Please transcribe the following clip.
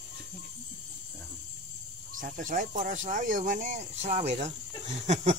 125 para selawe ya mene selawe to.